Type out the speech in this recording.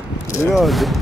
You know.